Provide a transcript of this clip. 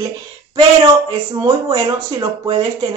Pero es muy bueno si los puedes tener.